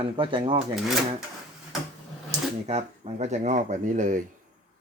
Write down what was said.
มันก็จะงอกอย่างนี้ฮะ นี่ครับ มันก็จะงอกแบบนี้เลย